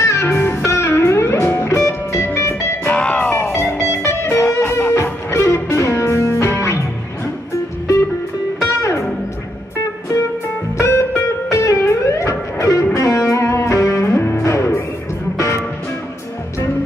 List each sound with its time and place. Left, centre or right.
0.0 s music: left
2.9 s music: centre
3.7 s music: left
4.4 s music: centre
4.6 s music: left
5.3 s music: left
8.5 s music: left
10.8 s music: left